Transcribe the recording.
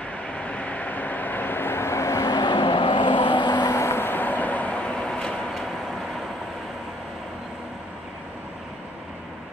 (no speech)